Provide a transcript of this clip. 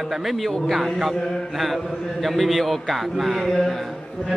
แต่ไม่มีโอกาสครับนะฮะยังไม่มีโอกาสมานะ